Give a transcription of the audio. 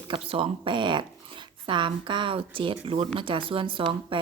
กับ 28 397หลุดเนาะจ้ะส่วน